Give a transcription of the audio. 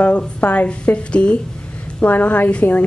About 5:50. Lionel, how are you feeling?